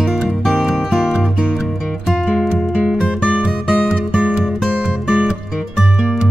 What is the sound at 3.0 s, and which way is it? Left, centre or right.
Music, right.